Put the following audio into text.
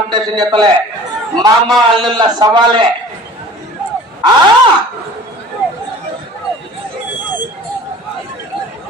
Competition జతలే. మామ అల్లుళ్ళ సవాలే. ఆ.